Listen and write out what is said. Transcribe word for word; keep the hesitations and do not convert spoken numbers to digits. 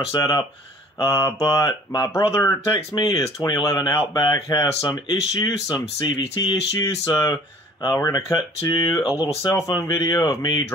Setup. Uh, but my brother texted me his twenty eleven Outback has some issues, some C V T issues. So uh, we're gonna cut to a little cell phone video of me